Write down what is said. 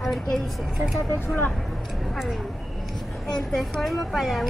A ver qué dice. Siéntate, chula. A ver. Te formo para.